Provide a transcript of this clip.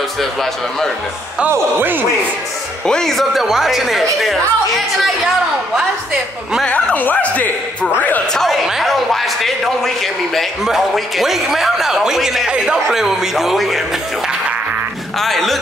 Upstairs watching a murder. Oh, Wings. Wings up there watching it. Y'all acting like y'all don't watch that for me. Man, I don't watch that. For real talk, man. I don't watch that. Don't wink at me, man. Don't wink at me. Wink, man, I'm not winking. Hey, don't play with me, dude. Don't wink at me, dude. All right, look.